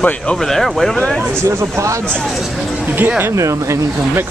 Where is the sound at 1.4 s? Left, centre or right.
Right.